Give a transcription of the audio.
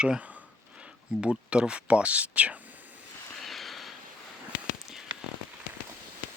Буттер в пасть.